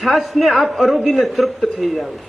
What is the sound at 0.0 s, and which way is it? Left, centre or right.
A man's voice, centre.